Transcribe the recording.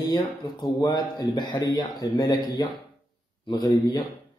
هي القوات البحرية الملكية المغربية.